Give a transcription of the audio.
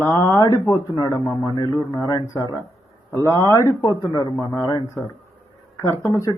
అల్లాడిపోతున్నాడమ్మా మా నెల్లూరు నారాయణ సార్, అల్లాడిపోతున్నారు మా నారాయణ సార్. కర్తమ చెట్టు.